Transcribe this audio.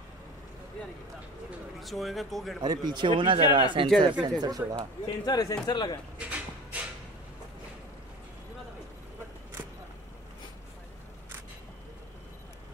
पीछे होएगा तो गेट. अरे पीछे हो ना जरा, सेंसर सेंसर थोड़ा. सेंसर है, सेंसर लगा है.